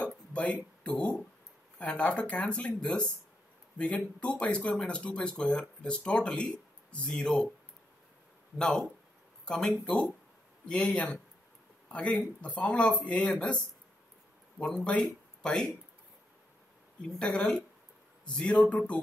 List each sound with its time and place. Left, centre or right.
0.0 s a sound: centre
1.8 s speech: centre
8.5 s speech: centre
14.6 s speech: centre
17.2 s speech: centre